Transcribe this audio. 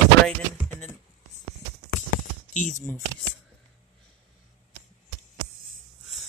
Raiden, and then these movies.